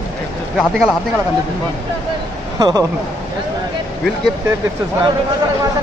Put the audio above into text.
हाथ निकाला, हाथ निकाला कंधे से। We'll keep safe distance, ma'am.